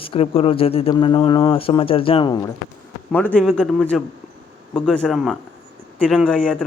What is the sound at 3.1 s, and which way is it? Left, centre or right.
Speech, centre.